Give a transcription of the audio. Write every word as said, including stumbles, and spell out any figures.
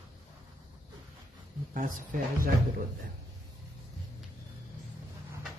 E passo o ferro já gruda.